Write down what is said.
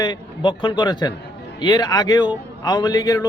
ভক্ষণ করেছেন। এর আগেও আওয়ামী লীগের।